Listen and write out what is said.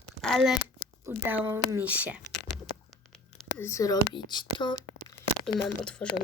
Ale udało mi się zrobić to i mam otworzone.